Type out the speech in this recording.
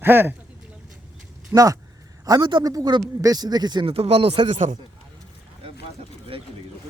হ্যাঁ, না আমি তো আপনার পুকুরে বেশি দেখেছি না, তো ভালো সাইজে স্যার।